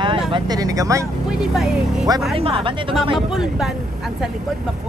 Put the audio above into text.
Bante din ni gamay. Pwede ba Why problema? Bante ito gamay. Mapulban ang sa likod.